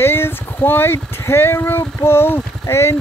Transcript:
Is quite terrible and